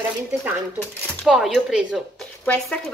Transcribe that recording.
Veramente tanto. Poi ho preso questa che